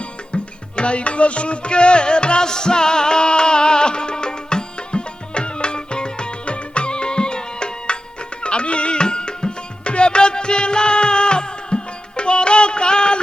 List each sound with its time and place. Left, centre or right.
0.8 s music: left